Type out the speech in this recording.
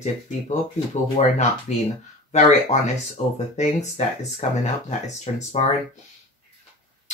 People, people who are not being very honest over things that is coming up, that is transparent.